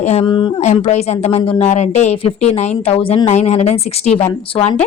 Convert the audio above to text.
Employees ఎంతమంది ఉన్నారంటే 59,961. So అంటే